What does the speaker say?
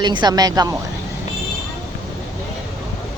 Galing sa Mega Mall.